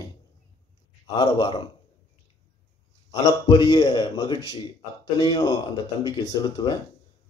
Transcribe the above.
ஆரவாரம், அளப்பரிய மகிழ்ச்சி அத்தனையும் அந்த தம்பிக்கு செலுத்துவேன்.